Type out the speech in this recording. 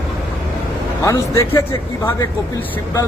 মানুষ দেখেছে কিভাবে কপিল সিব্বল।